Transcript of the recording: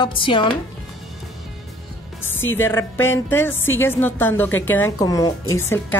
Opción, si de repente sigues notando que quedan como es el caso.